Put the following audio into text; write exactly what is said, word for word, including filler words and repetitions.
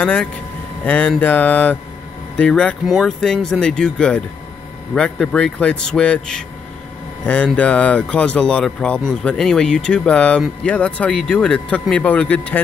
And uh, they wreck more things than they do good. Wrecked the brake light switch and uh, caused a lot of problems. But anyway, YouTube, um, yeah, that's how you do it. It took me about a good ten